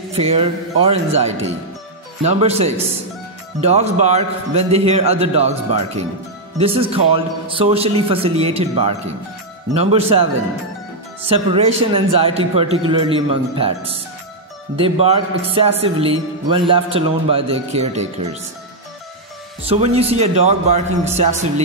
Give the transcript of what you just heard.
Fear or anxiety. Number 6. Dogs bark when they hear other dogs barking. This is called socially facilitated barking. Number 7. Separation anxiety, particularly among pets. They bark excessively when left alone by their caretakers. So when you see a dog barking excessively,